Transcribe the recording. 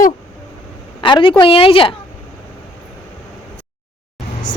આરુ દીકુ, અહીંયા આવી જા.